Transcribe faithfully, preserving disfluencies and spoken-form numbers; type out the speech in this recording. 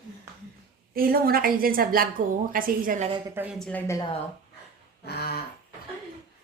Hello muna kayo dyan sa vlog ko, oh, kasi isang lagay ko to, yan silang dalawa, oh. Ah,